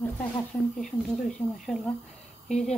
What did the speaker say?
হাসুন কি সুন্দর হয়েছে মাশাআল্লাহ। এই যে।